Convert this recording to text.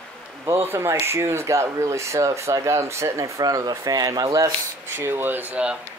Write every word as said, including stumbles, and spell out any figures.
Both of my shoes got really soaked, so I got them sitting in front of the fan. My left shoe was uh,